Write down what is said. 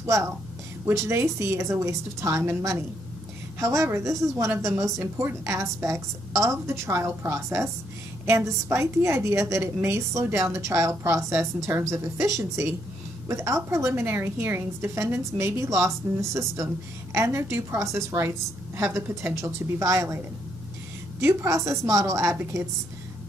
Well, which they see as a waste of time and money. However, this is one of the most important aspects of the trial process, and despite the idea that it may slow down the trial process in terms of efficiency, without preliminary hearings, defendants may be lost in the system and their due process rights have the potential to be violated. Due process model advocates